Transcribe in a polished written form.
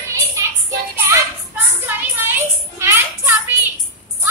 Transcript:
Next gift bag from Johnny Bhai and Chapi.